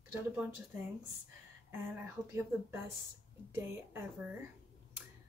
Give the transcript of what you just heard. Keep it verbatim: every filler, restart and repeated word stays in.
Cut out a bunch of things, and I hope you have the best day ever.